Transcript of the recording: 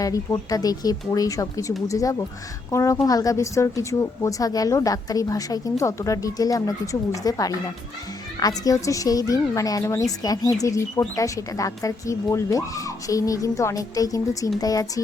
রিপোর্টটা দেখে পড়েই সব কিছু বুঝে যাব। কোনো রকম হালকা বিস্তর কিছু বোঝা গেল, ডাক্তারি ভাষায় কিন্তু অতটা ডিটেলে আমরা কিছু বুঝতে পারি না। আজকে হচ্ছে সেই দিন, মানে অ্যানোমালি স্ক্যানের যে রিপোর্টটা সেটা ডাক্তার কি বলবে সেই নিয়ে কিন্তু অনেকটাই কিন্তু চিন্তায় আছি।